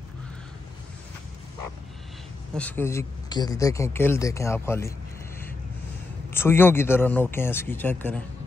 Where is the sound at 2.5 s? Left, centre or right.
Centre.